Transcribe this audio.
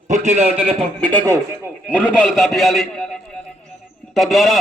పుట్టిన వెంటనే బిడ్డకు ముర్రుపాలు తాపియాలి. తద్వారా.